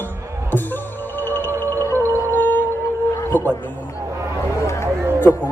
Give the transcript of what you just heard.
ทุกวันนี้ เจ้าคง